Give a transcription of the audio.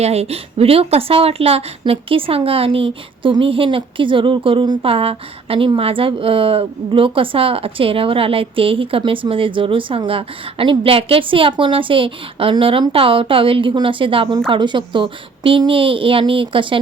आहे. व्हिडिओ कसा वाटला नक्की सांगा आणि तुम्ही हे नक्की जरूर करून पहा आणि माझा ग्लो कसा चेहऱ्यावर आला आहे तेही कमेंट्समध्ये जरूर सांगा. आणि ब्लॅकेट्सही आपण असे नरम टॉवेल घेऊन असे दाबून काढू शकतो. पिन आणि कशाने.